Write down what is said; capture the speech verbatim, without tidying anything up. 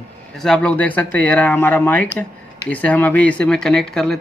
जैसे आप लोग देख सकते हैं ये रहा हमारा माइक, इसे हम अभी इसे में कनेक्ट कर लेते।